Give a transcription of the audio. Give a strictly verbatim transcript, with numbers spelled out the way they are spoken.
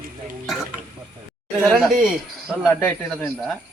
ಚರಂಡಿ ಕಲ್ಲು ಅಡ್ಡ ಇಟ್ಟಿರೋದ್ರಿಂದ.